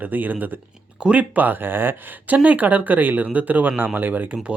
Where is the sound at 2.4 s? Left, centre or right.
Right.